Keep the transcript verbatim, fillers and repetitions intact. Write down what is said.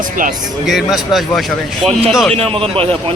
Plus. দেড় মাস plus বয়স হবে। সুন্দর। পঞ্চান্ন দিনের মতন বয়স হবে।